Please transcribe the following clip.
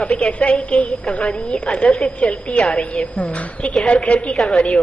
Topic ऐसा है कि ये कहानी अज़ल से चलती आ रही है, ठीक है, हर घर की कहानी।